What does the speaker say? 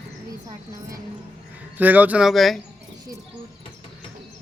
20 8 99. तुझ्या गावचं नाव काय? शिरपूर.